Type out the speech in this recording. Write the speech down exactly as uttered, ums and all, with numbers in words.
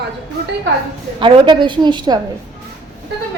কাজু, পুরোটাই কাজু ফ্লেভার। আর ওটা বেশি মিষ্টি হবে। এটা তো।